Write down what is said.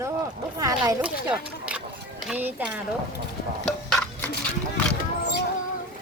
ลูกค้าอะไรลูกจด นี่จ้าลูก